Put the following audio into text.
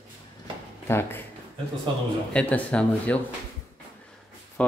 Так. Это санузел. Это санузел.